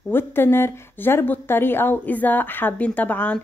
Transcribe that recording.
والتنر. جربوا الطريقة، وإذا حابين طبعا.